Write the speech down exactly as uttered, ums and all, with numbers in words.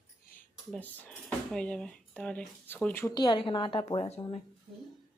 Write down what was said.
ব্যাস হয়ে যাবে তাহলে স্কুল ছুটি। আর এখানে আটা পড়ে আছে মনে হয়।